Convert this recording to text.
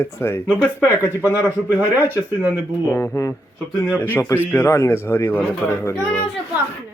Цей. Ну, безпека, типа, надо, щоб і гаряче сильно не було. Щоб ти не опікся І щоб і спіраль не згоріла, не Ну да. перегоріла. Вона вже пахне.